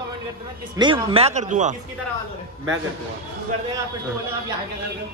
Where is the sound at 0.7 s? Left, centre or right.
Centre.